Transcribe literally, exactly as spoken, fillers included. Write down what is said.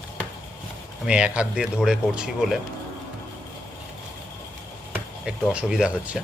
আমি এক হাত দিয়ে ধরে করছি বলে একটু অসুবিধা হচ্ছে।